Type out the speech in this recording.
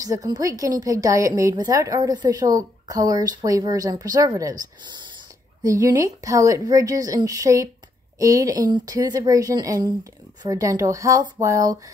The complete guinea pig diet made without artificial colors, flavors, and preservatives. The unique pellet ridges and shape aid in tooth abrasion and for dental health, while